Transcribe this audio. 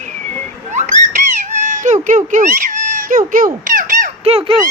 Kiu, kiu, kiu. Kiu, kiu. Kiu, kiu.